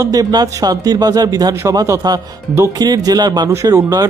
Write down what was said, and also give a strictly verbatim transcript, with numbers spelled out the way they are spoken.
দেবনাথ শান্তিরবাজার বিধানসভা তথা দক্ষিণের জেলার মানুষের উন্নয়ন।